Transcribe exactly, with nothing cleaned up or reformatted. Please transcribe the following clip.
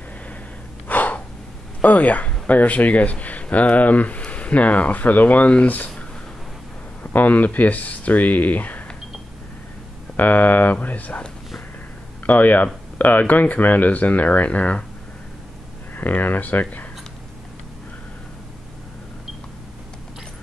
Oh yeah, I gotta show you guys. Um, now, for the ones on the P S three, uh, what is that? Oh yeah, uh, Going Commando's in there right now. Hang on a sec.